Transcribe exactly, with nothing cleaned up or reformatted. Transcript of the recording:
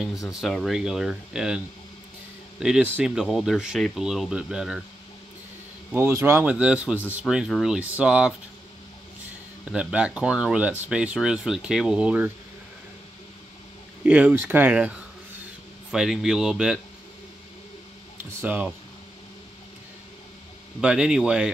Instead of regular, and they just seem to hold their shape a little bit better. What was wrong with this was the springs were really soft, and that back corner where that spacer is for the cable holder, yeah, it was kind of fighting me a little bit. So, but anyway,